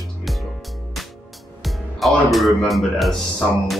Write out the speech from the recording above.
To me as well. I want to be remembered as someone.